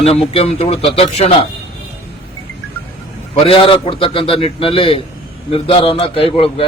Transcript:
ಮುಖ್ಯಮಂತ್ರಿಗಳು ತತ್ಕ್ಷಣ ಪರಿಹಾರ ಕೊಡ್ತಕ್ಕಂಥ ನಿಟ್ಟಿನಲ್ಲಿ ನಿರ್ಧಾರವನ್ನು ಕೈಗೊಳ್ಳಬೇಕು.